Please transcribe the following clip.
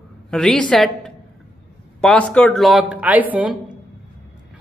Reset passcode locked iPhone.